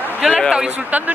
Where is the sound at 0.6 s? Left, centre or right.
Right.